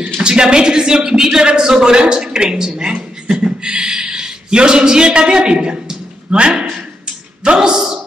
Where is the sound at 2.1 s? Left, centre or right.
Centre.